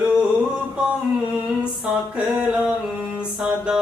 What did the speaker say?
රූපං සකලං සදා.